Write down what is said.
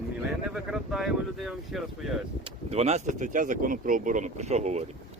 Ми не викрадаємо людей, я вам ще раз поясню. 12 стаття закону про оборону. Про що говорить?